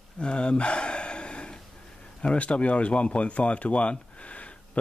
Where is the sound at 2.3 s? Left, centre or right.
Left.